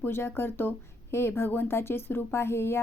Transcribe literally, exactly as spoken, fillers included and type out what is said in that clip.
पूजा करतो. हे भगवंताचे स्वरूप आहे. या.